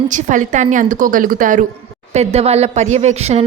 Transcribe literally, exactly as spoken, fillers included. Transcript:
మంచి ఫలితాన్ని అందుకోగలుగుతారు. పెద్దవాళ్ళ పర్యవేక్షణలో.